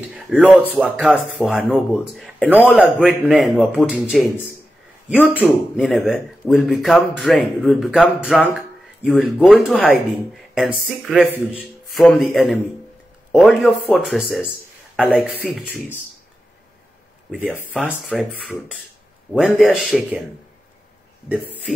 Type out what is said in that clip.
Lots were cast for her nobles, and all her great men were put in chains. You too, Nineveh, will become drunk. You will go into hiding and seek refuge from the enemy. All your fortresses are like fig trees with their first ripe fruit. When they are shaken, the fig